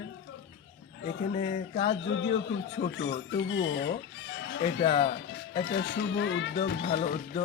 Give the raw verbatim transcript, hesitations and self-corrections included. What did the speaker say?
এখানে কাজ যদিও খুব ছোট, তবুও এটা একটা শুভ উদ্যোগ, ভালো উদ্যোগ।